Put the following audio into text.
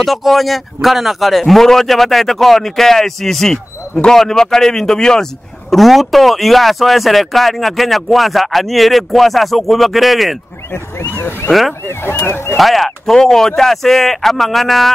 Tokonye kare na kare. Moroche bataete koni KICC, nkoni bakare ebinto bionsi. Ruto iga asoe serikali ng'a Kenya Kwanza aniere kwanza ase okoiba kera egento. Eh? Aya, togocha ase amang'ana.